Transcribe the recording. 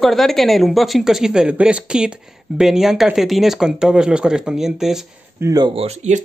Recordar que en el unboxing que os hice del Press Kit venían calcetines con todos los correspondientes logos. Y